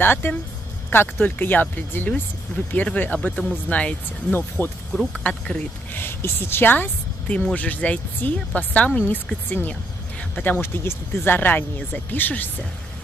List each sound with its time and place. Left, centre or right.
0.0 s speech: left
5.2 s speech: centre
5.9 s speech: left
10.6 s speech: left